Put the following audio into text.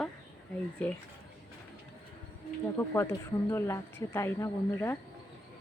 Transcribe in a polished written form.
এই যে দেখো কত সুন্দর লাগছে, তাই না বন্ধুরা?